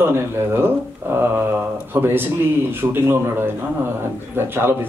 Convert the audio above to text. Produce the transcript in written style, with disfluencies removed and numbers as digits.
నేను లేదు. So basically షూటింగ్లో ఉన్నాడు ఆయన, చాలా బిజీ.